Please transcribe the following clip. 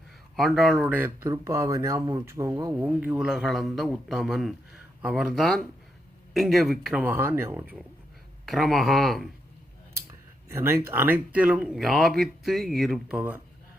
ஆண்டாளுடைய திருப்பாவை ஞாபகம் வச்சுக்கோங்க. ஓங்கி உலகளந்த உத்தமன் அவர்தான் இங்கே விக்ரமஹா ஞாபகம் வச்சுக்கோங்க. கிரமஹா அனைத்திலும் வியாபித்து இருப்பவர்.